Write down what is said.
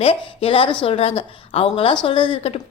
எல்லாரும் சொல்கிறாங்க. அவங்களா சொல்கிறது இருக்கட்டும்.